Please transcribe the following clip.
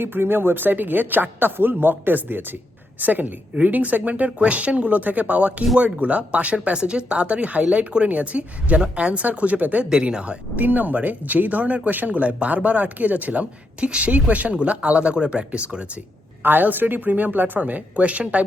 Premium ওয়েবসাইটে গিয়ে চারটা full mock test দিয়েছি। সেকেন্ডলি, রিডিং সেগমেন্টের কোয়েশ্চেনগুলো থেকে পাওয়া কিওয়ার্ডগুলো পাশের প্যাসেজে তাড়াতাড়ি হাইলাইট করে নিয়েছি, যেন অ্যান্সার খুঁজে পেতে দেরি না হয়। 3 নম্বরে, যেই ধরনের কোয়েশ্চেনগুলোয় বারবার আটকে যাচ্ছিলাম, ঠিক সেই কোয়েশ্চেনগুলো আলাদা করে প্র্যাকটিস করেছি। IELTS ready premium প্ল্যাটফর্মে কোয়েশ্চেন টাইপ।